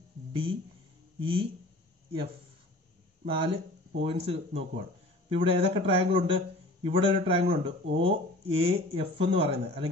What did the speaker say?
D E F, നാല് points നോക്കുവാണ്. ഇവിടെ ഏതൊക്കെ ട്രയാങ്കിൾ ഉണ്ട്? ഇവിടെ ഒരു ട്രയാങ്കിൾ ഉണ്ട്, OAF എന്ന് പറയുന്നത്, അല്ലെങ്കിൽ.